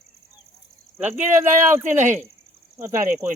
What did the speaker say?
લગીને દયા આવતી નહીં અત્યારે કોઈ.